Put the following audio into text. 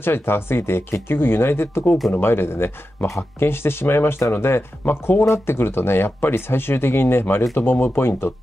チャージ高すぎて、結局ユナイテッド航空のマイルでね、発見してしまいましたので、こうなってくるとね、やっぱり最終的にね、マリオットボンボイポイント。